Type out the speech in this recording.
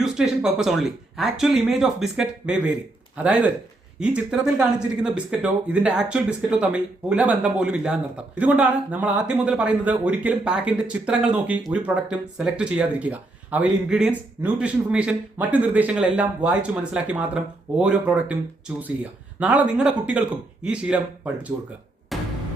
Illustration purpose only. Actual image of biscuit may vary. അതായത് ഈ ചിത്രത്തിൽ കാണിച്ചിരിക്കുന്ന ബിസ്ക്കറ്റോ ഇതിന്റെ ആക്ച്വൽ ബിസ്ക്കറ്റോ തമ്മിൽ പുലബന്ധം പോലും ഇല്ല എന്നർത്ഥം. ഇതുകൊണ്ടാണ് നമ്മൾ ആദ്യം മുതൽ പറയുന്നത്, ഒരിക്കലും പാക്കിന്റെ ചിത്രങ്ങൾ നോക്കി ഒരു പ്രൊഡക്റ്റും സെലക്ട് ചെയ്യാതിരിക്കുക. അവയിൽ ingredients, nutrition information, മറ്റു നിർദ്ദേശങ്ങളെല്ലാം വായിച്ചു മനസ്സിലാക്കി മാത്രം ഓരോ പ്രോഡക്റ്റും ചൂസ് ചെയ്യുക. നാളെ നിങ്ങളുടെ കുട്ടികൾക്കും ഈ ശീലം പഠിപ്പിച്ചു കൊടുക്കുക.